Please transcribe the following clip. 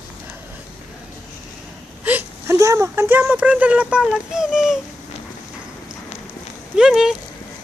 Andiamo, andiamo a prendere la palla, vieni! Vieni!